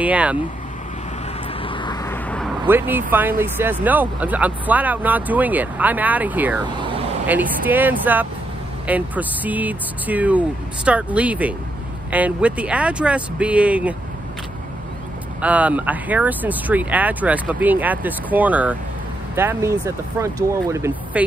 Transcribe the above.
a.m., Whitney finally says, no, I'm flat out not doing it. I'm out of here. And he stands up and proceeds to start leaving. And with the address being a Harrison Street address, but being at this corner, that means that the front door would have been